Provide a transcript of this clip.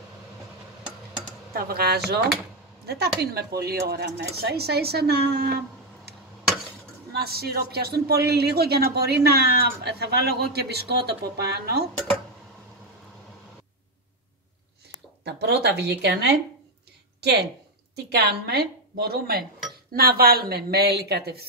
Τα βγάζω, δεν τα αφήνουμε πολλή ώρα μέσα, ίσα ίσα να σιροπιαστούν πολύ λίγο για να μπορεί να... Θα βάλω εγώ και μπισκότο από πάνω. Τα πρώτα βγήκανε και τι κάνουμε, μπορούμε να βάλουμε μέλι κατευθείαν.